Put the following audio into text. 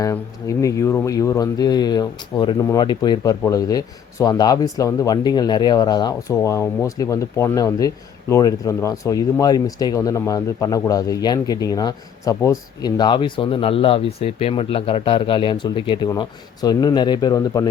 இன்னைக்கு இவர் வந்து ஒரு 2-3 வாட்டி போயிருப்பார் போல இருக்குது. ஸோ அந்த ஆஃபீஸில் வந்து வண்டிகள் நிறையா வராதான். ஸோ மோஸ்ட்லி வந்து போனே வந்து லோடு எடுத்துகிட்டு வந்துடுவான். ஸோ இது மாதிரி மிஸ்டேக் வந்து நம்ம வந்து பண்ணக்கூடாது. ஏன்னு கேட்டிங்கன்னா, சப்போஸ் இந்த ஆஃபீஸ் வந்து நல்ல ஆஃபீஸு, பேமெண்ட்லாம் கரெக்டாக இருக்கா இல்லையான்னு சொல்லிட்டு கேட்டுக்கணும். ஸோ இன்னும் நிறைய பேர் வந்து பண்ணுவீங்க.